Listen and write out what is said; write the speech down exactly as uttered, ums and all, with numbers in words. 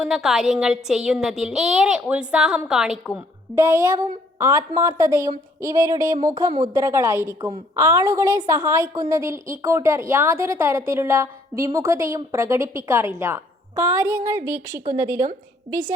കാര്യങ്ങൾ ചെയ്യുന്നതിൽ ഏറെ ഉത്സാഹം കാണിക്കും. ദയവും ആത്മാർത്ഥതയും ഇവരുടെ മുഖമുദ്രകളായിരിക്കും. ആളുകളെ സഹായിക്കുന്നതിൽ ഇക്കൂട്ടർ യാതൊരു തരത്തിലുള്ള വിമുഖതയും പ്രകടിപ്പിക്കാറില്ല. കാര്യങ്ങൾ വീക്ഷിക്കുന്നതിലും വിശ.